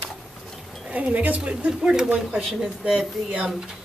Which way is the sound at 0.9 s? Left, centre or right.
Right.